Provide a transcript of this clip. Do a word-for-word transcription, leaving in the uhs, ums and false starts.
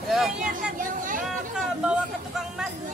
Iya, iya, ke bawa ke tukang emas.